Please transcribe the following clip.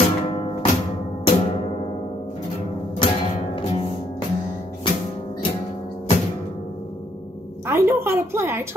I know how to play. I